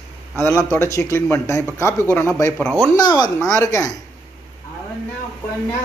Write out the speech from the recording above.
அதெல்லாம் தொடச்சி க்ளீன் பண்ணிட்டேன். இப்போ காப்பி கூறனா பயப்படுறேன். ஒன்றாவது நான் இருக்கேன். அவன் தான் கொஞ்ச.